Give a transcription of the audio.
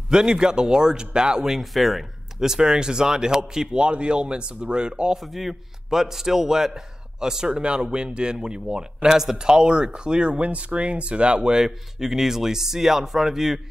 Then you've got the large batwing fairing. This fairing is designed to help keep a lot of the elements of the road off of you, but still let a certain amount of wind in when you want it. It has the taller, clear windscreen, so that way you can easily see out in front of you.